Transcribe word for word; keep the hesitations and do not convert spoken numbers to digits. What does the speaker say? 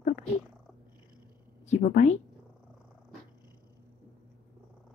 Bye-bye. Bye-bye.